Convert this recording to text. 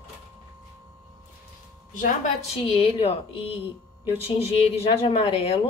Já bati ele, ó, e eu tingi ele já de amarelo.